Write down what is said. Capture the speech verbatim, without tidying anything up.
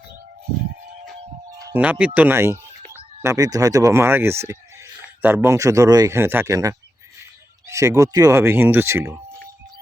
নাপিত তো নাই, নাপিত হয়তো বা মারা গেছে, তার বংশধরও এখানে থাকে না। সে গোত্রীয়ভাবে হিন্দু ছিল।